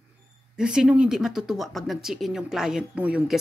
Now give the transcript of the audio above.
Sinong hindi matutuwa pag nag-check-in yung client mo, yung guest?